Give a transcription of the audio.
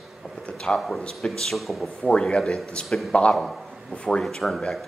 Up at the top where this big circle before, you had to hit this big bottom before you turned back.